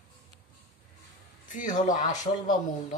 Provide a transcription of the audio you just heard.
P হলো আসল বা মূলধন।